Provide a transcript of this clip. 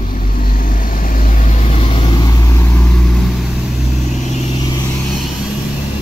(no speech)